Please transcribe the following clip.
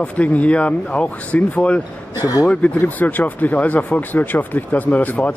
Hier auch sinnvoll, sowohl betriebswirtschaftlich als auch volkswirtschaftlich, dass man das Fahrzeug